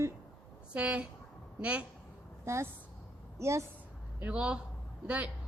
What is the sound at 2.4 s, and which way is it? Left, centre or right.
Speech, right.